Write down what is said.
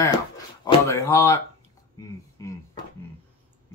Now, are they hot?